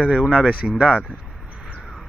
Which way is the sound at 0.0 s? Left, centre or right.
Right.